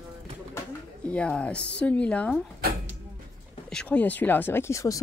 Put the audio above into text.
Il y a celui-là. Je crois qu'il y a celui-là. C'est vrai qu'ils se ressemblent.